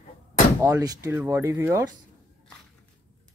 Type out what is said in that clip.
All steel body viewers.